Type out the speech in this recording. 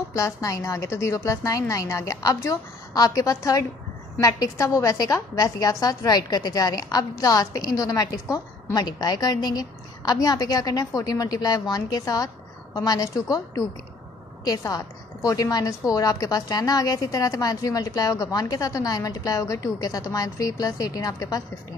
Plus 9 आ गया, तो 0 plus 9 9 आ गया। अब जो आपके पास थर्ड मैट्रिक्स था वो वैसे का वैसे ही आप साथ राइट करते जा रहे हैं। अब लास्ट पे इन दोनों मैट्रिक्स को मल्टीप्लाई कर देंगे। अब यहाँ पे क्या करना है, 14 मल्टीप्लाई 1 के साथ और -2 को 2 के साथ, तो 14 माइनस 4 आपके पास 10 आ गया। इसी तरह से -3 मल्टीप्लाई होगा 1 के साथ तो 9 मल्टीप्लाई होगा 2 के साथ, तो -3 प्लस 18 आपके पास 15।